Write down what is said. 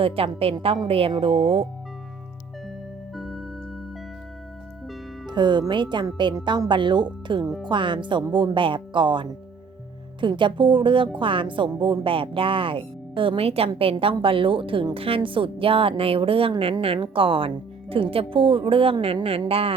อจำเป็นต้องเรียนรู้ เธอไม่จำเป็นต้องบรรลุถึงความสมบูรณ์แบบก่อน ถึงจะพูดเรื่องความสมบูรณ์แบบได้ เธอไม่จำเป็นต้องบรรลุถึงขั้นสุดยอดในเรื่องนั้นๆก่อน ถึงจะพูดเรื่องนั้นๆได้